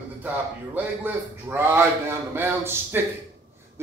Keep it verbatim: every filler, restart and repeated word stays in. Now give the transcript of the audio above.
To the top of your leg lift, drive down the mound, stick it.